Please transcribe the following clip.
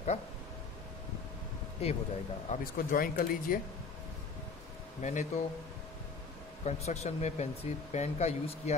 ए हो जाएगा। आप इसको ज्वाइन कर लीजिए। मैंने तो कंस्ट्रक्शन में पेन का यूज़ किया।